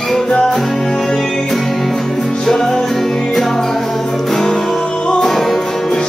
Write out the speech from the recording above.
ไหน ฉันอยากรู้ ว่า